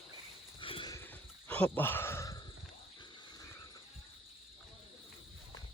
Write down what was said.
అబ్బా.